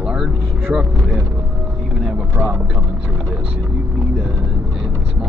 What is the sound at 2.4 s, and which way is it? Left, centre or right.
Speech, right.